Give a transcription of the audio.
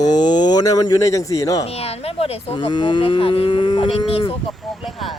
เนี่ยมันอยู่ในจังสี่เนาะ แม่นมันบ่ได้สกปรกเลยค่ะนี่มันบ่ได้มีสกปรกเลยค่ะ